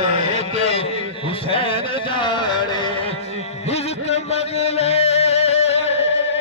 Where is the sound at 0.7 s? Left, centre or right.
Centre.